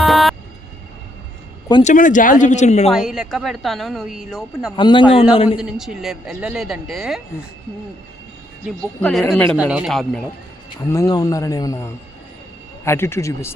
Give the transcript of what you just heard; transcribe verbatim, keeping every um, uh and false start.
కొంచెమైనా జాలి చూపించండి మేడం. ఫైవ్ లెక్క పెడతాను, నువ్వు ఈ లోపు నా కళ్ళ అందంగా ఉన్నారని. ముందు నుంచి లే- వెళ్ళలేదంటే నీ బొక్కలు మేడం మేడం కాదు మేడం, అందంగా ఉన్నారని ఏమైనా యాటిట్యూడ్ చూపిస్తా.